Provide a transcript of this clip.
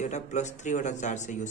एउटा +3 वटा चार्ज छ यो।